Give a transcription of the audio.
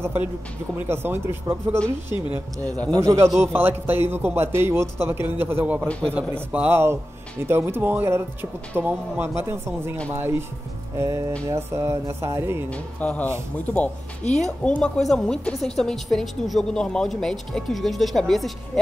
Essa falha de comunicação entre os próprios jogadores do time, né? Exatamente. Um jogador fala que tá indo combater e o outro tava querendo ainda fazer alguma coisa na principal. Então é muito bom a galera, tipo, tomar uma atençãozinha a mais nessa área aí, né? Aham, muito bom. E uma coisa muito interessante também, diferente do jogo normal de Magic, é que o Gigante de Duas Cabeças é